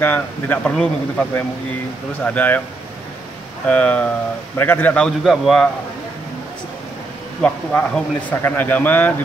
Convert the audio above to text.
Tidak perlu mengikuti fatwa MUI. Terus ada mereka tidak tahu juga bahwa waktu Ahok menistakan agama di